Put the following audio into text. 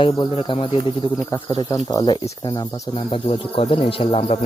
বলতে আমাদের যদি কোনো কাজ করতে চান তাহলে স্ক্রিনে নাম্বার আছে, নাম্বার যোগাযোগ করবেন, ইনশাল্লাহ আমরা।